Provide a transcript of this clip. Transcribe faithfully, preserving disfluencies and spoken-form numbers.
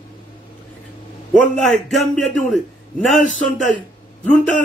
Wallahi Gambia diŋolu naal sonta lunta.